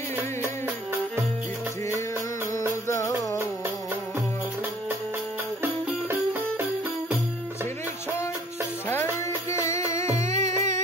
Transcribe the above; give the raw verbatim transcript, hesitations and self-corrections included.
Gittin de ağladım. Seni çok sevdim.